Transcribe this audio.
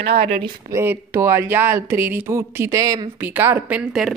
Rispetto agli altri di tutti i tempi. Carpenter.